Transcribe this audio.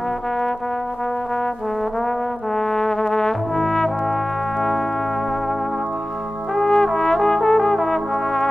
(no speech)